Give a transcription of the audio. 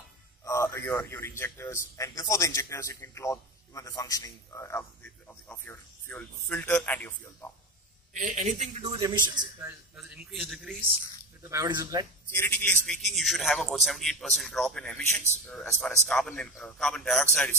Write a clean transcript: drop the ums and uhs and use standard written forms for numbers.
your injectors, and before the injectors, it can clog even the functioning of your fuel filter and your fuel pump. Anything to do with emissions? Does it increase, decrease with the biodiesel blend? Theoretically speaking, you should have about 78% drop in emissions as far as carbon dioxide is